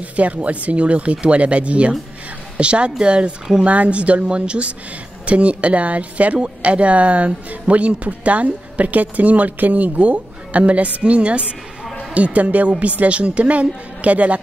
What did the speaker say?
Ferro, el senyor Loreto a l'abadia. Ja dels romans i dels monjos, el ferro era molt important perquè tenim el Canigó amb les mines i també heu vist l'Ajuntament, que era la